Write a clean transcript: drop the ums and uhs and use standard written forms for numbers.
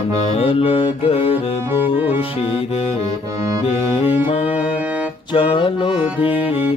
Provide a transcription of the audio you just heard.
સોનલ ગરબો શિરે અંબે માં, ચાલો ધીરે.